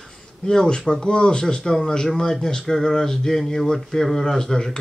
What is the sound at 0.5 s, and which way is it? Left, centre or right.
A man's voice, centre.